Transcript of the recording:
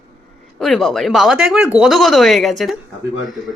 ওরে বাবা রে বাবা, তো একবারে গদগদ হয়ে গেছে। Happy birthday.